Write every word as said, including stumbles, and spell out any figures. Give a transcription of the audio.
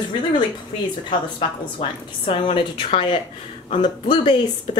Was really, really pleased with how the speckles went, so I wanted to try it on the blue base, but